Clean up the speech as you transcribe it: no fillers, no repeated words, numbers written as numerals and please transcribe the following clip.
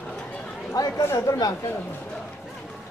هاي كنهضر معاك.